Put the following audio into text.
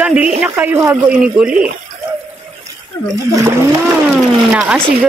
Dili na kayo hago iniguli. Naa siguro.